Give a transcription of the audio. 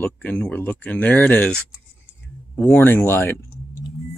Looking, we're looking. There it is. Warning light.